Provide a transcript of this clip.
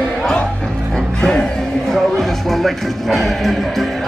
Zo, ik ga weer eens wat lekkers brabbelen.